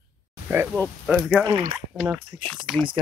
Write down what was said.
Alright, well, I've gotten enough pictures of these guys.